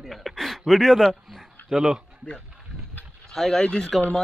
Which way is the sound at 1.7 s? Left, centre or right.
Centre.